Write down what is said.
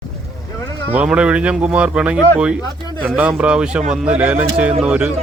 അപ്പോൾ നമ്മുടെ വിഴിഞ്ഞം കുമാർ പിണങ്ങിപ്പോയി. രണ്ടാം പ്രാവശ്യം വന്ന് ലേലം ചെയ്യുന്ന ഒരു